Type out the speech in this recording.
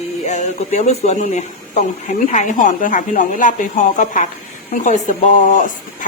ก๋วยเตี๋ยวลุยสวนนู่นเนี่ยต้องให้มันหายห่อนก่อนค่ะพี่น้องเวลาไปห่อกับผัก มันค่อยสบอ